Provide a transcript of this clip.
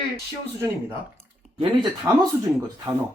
쉬운 수준입니다. 얘는 이제 단어 수준인 거죠. 단어.